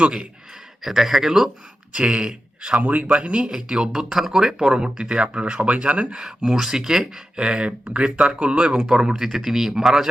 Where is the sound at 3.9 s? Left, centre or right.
Centre; by 6.0 s right.